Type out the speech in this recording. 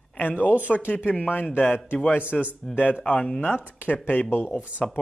And also keep in mind that devices that are not capable of supporting